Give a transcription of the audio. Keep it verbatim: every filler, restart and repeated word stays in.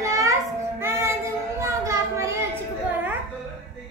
Class, அது உண்மையான class மாதிரியே வச்சுக்க போகிறேன்.